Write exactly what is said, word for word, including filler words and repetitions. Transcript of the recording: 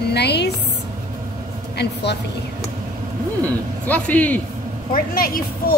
Nice and fluffy. Mmm, fluffy. Important that you fold.